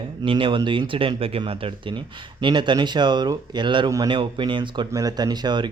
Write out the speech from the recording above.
ನಿನ್ನೆ ಒಂದು ಇನ್ಸಿಡೆಂಟ್ ಬಗ್ಗೆ ಮಾತಾಡ್ತೀನಿ. ನಿನ್ನೆ ತನಿಷಾ ಅವರು ಎಲ್ಲರೂ ಮನೆ ಒಪಿನಿಯನ್ಸ್ ಕೊಟ್ಟ ಮೇಲೆ ತನಿಷಾ ಅವರಿಗೆ.